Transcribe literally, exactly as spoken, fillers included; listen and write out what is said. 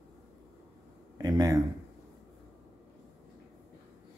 Amen.